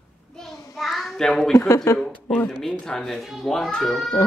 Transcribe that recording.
Then what we could do in the meantime, if you want to,